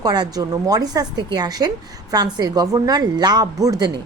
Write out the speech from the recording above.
করার জন্য মরিশাস থেকে আসেন ফ্রান্সের গভর্নর লা বুর্দনে।